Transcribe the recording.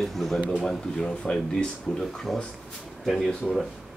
November 1, 2005, this Buddha cross, 10 years old, right?